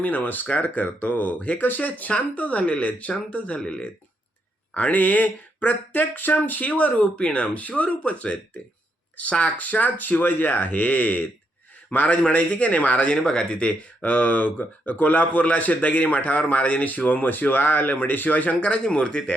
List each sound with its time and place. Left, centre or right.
0.0 s speech: left
3.6 s speech: centre
4.7 s speech: left
13.1 s speech: centre